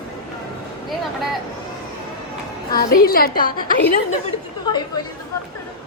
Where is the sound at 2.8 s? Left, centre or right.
Left.